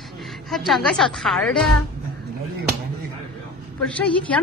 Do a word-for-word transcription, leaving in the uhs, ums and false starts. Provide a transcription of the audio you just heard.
还整个小坛儿的。你来这个，我来这个。不是这一瓶。